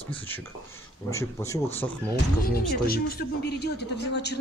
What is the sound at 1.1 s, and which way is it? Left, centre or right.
Speech, centre.